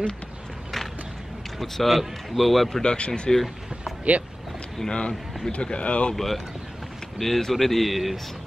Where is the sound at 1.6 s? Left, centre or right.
Centre.